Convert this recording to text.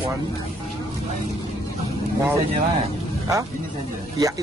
One. Ini saja lah. Hah? Ini saja. Ya.